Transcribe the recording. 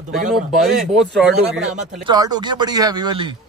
लेकिन वो बारिश बहुत स्टार्ट हो गई है, स्टार्ट हो गई है बड़ी हैवी वाली।